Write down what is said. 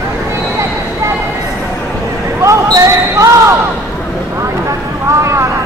Go, baby, go!